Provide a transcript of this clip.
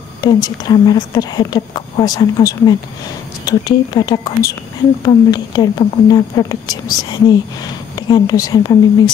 Dan citra merek terhadap kepuasan konsumen. Studi pada konsumen, pembeli, dan pengguna produk James Honey dengan dosen pembimbing.